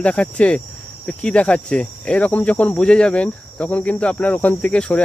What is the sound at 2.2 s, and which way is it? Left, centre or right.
Cricket, left.